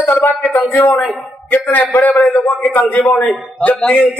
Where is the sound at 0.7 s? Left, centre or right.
Left.